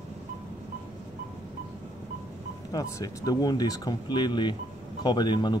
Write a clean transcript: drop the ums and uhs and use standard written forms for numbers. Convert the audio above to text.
That's it. The wound is completely covered in Manuka.